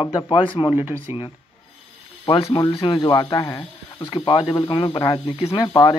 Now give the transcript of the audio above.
Of the pulse modulated signal. Pulse modulated signal जो आता है उसके पावर लेवल को हम लोग बढ़ा देते हैं, किसमें, पावर।